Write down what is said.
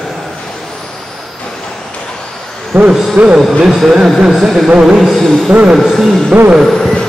First still, Mr. Adams, second, Maurice, and third, Steve Miller.